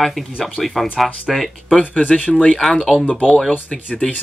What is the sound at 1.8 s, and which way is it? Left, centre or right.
Speech, left.